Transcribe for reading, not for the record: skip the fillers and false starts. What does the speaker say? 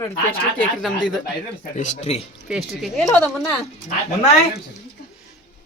Pastry cake ನಮ್ದು ಇದು. Pastry. Pastry cake ಎಲ್ಲಿ ಹೋದ ಮುನ್ನ? ಮುನ್ನಾಯ್.